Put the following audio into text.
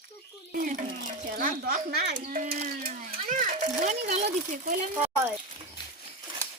খেলার দশ নাই। বনি ভালো দিছে কইলাম না।